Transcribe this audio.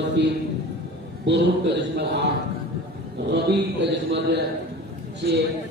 3, वरुण का Jersey number 8, Ravi का Jersey number 6।